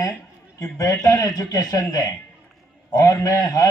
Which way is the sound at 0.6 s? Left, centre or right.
Left.